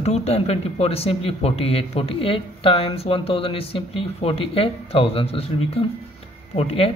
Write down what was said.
2 times 24 is simply 48. 48 times 1000 is simply 48,000. So this will become 48.